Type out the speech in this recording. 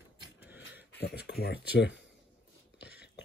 That was quite